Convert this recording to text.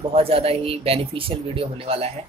बहुत ज़्यादा ही beneficial video होने वाला है।